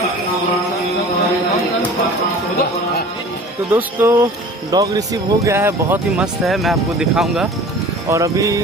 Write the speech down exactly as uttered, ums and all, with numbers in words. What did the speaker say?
तो दोस्तों dog receive हो गया है, बहुत ही मस्त है, मैं आपको दिखाऊंगा। और अभी।